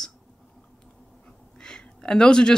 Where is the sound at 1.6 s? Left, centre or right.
Centre.